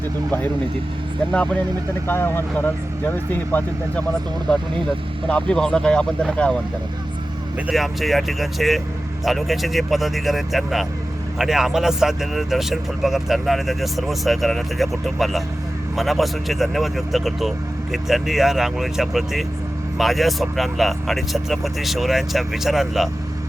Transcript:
तिथून बाहेरून येतील, त्यांना आपण या निमित्ताने काय आव्हान कराल? ज्यावेळेस ते हे पाहतील, त्यांच्या मनात ओढ दाटून येईलच, पण आपली भावना काय, आपण त्यांना काय आव्हान कराल? मी ते आमचे या ठिकाणचे तालुक्याचे जे पदाधिकारी आहेत त्यांना आणि आम्हाला साथ देणारे दर्शन फुलबागर त्यांना आणि त्यांच्या सर्व सहकाऱ्यांना, त्यांच्या कुटुंबाला मनापासूनचे धन्यवाद व्यक्त करतो की त्यांनी या रांगोळीच्या प्रती माझ्या स्वप्नांना आणि छत्रपती शिवरायांच्या विचारांना.